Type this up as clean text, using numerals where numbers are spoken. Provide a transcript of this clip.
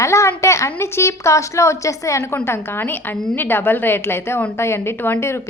అలా అంటే అన్ని చీప్ కాస్ట్లో వచ్చేస్తాయి అనుకుంటాం, కానీ అన్ని డబల్ రేట్లు అయితే ఉంటాయండి. 20.